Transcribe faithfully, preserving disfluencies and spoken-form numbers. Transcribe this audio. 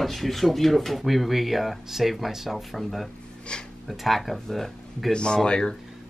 You're so beautiful. We, we uh, saved myself from the attack of the good mom. Slayer.